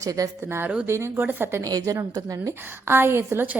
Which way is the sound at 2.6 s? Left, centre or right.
Right.